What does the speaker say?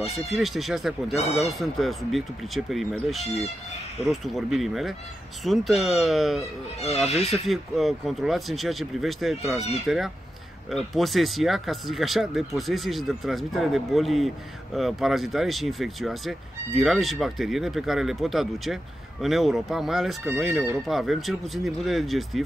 Firește, și astea contează, dar nu sunt subiectul priceperii mele și rostul vorbirii mele. Ar trebui să fie controlați în ceea ce privește transmiterea, posesia, ca să zic așa, de posesie și de transmitere de boli parazitare și infecțioase, virale și bacteriene, pe care le pot aduce în Europa, mai ales că noi în Europa avem, cel puțin din punct de vedere digestiv,